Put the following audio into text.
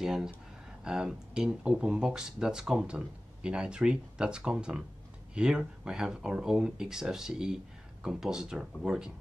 The end. In OpenBox, that's Compton. In i3, that's Compton. Here we have our own XFCE compositor working.